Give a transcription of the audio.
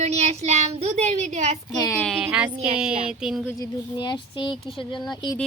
নিয়ে আসলাম দুধের ভিডিও আজকে। হ্যাঁ, আজকে 3 কেজি দুধ নিয়ে আসছি। কিসের জন্য? ঈদ।